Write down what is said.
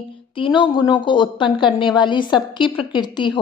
तीनों गुणों को उत्पन्न करने वाली सबकी प्रकृति हो।